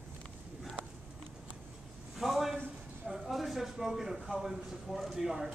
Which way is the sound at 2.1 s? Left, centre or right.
Centre.